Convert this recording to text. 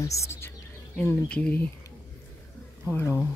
In the beauty of it all.